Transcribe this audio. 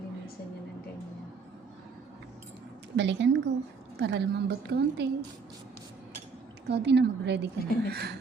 Linisan niya ng ganyan. Balikan ko para lumambot konti. Ikaw din na mag-ready ka na.